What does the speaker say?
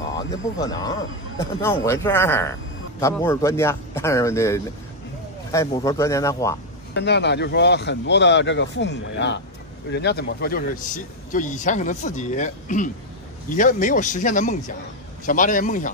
那不可能，那么回事儿。咱不是专家，但是那还不说专家那话。现在呢，就是说很多的这个父母呀，人家怎么说，就是就以前可能自己一些没有实现的梦想，想把这些梦想。